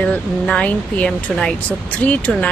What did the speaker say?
9 p.m. tonight. So 3 to 9.